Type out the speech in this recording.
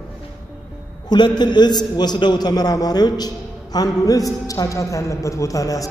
ሁለትን እጽ ወስደው ተመራማሪዎች አንዱን እጽ ጫጫታ ያለበት ቦታ ላይ።